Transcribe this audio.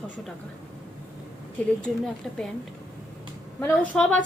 600 টাকা। ছেলের জন্য একটা প্যান্ট, মানে ও সব আছে।